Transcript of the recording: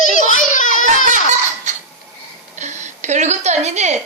와, 임마! 별것도 아니네.